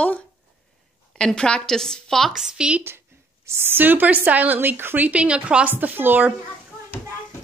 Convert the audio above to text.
And practice fox feet, super silently creeping across the floor.